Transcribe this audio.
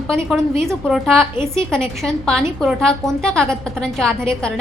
कंपनीकडून वीज पुरवठा, AC connection, पाणी पुरवठा कोणत्या कागदपत्रांच्या आधारे करण्यात?